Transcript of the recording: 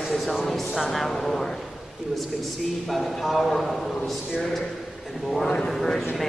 His only Son, our Lord. He was conceived by the power of the Holy Spirit and born of the Virgin.